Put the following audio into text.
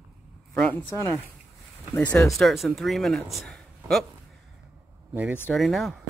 Front and center. They said it starts in 3 minutes. Oh, maybe it's starting now.